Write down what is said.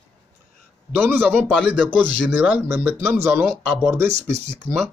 Donc nous avons parlé des causes générales, mais maintenant nous allons aborder spécifiquement.